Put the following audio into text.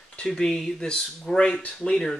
to be this great leader.